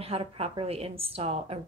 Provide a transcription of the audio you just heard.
How to properly install a